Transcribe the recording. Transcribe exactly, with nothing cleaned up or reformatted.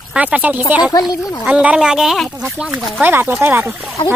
पाँच परसेंट हिस्से खोल लीजिए ना, अंदर में आ गए हैं। तो कोई बात नहीं, कोई बात नहीं।